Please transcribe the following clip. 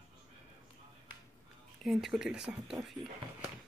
يعني انت كنت لسه حطاها فيه.